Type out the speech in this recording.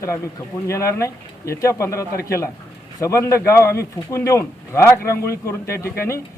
तर आम्ही खपून घेणार नाही. येत्या 15 तारखेला सबंध गाव आम्ही फुकून देऊन राख रांगोळी करून त्या ठिकाणी.